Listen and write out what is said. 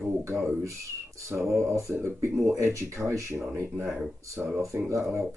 All goes. So I think a bit more education on it now. So I think that'll help.